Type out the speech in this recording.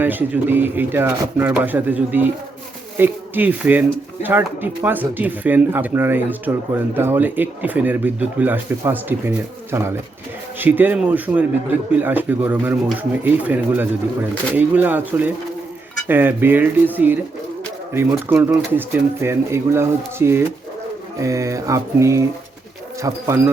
এসে যদি এটা আপনার বাসাতে যদি একটি ফ্যান, চারটি পাঁচটি ফ্যান আপনারা ইনস্টল করেন, তাহলে একটি ফ্যানের বিদ্যুৎ বিল আসবে পাঁচটি ফ্যানের চালালে। শীতের মৌসুমের বিদ্যুৎ বিল আসবে গরমের মৌসুমে এই ফ্যানগুলো যদি করেন। তো এইগুলো আসলে বিএলডিসির remote control system fan. এগুলা হচ্ছে আপনি 56।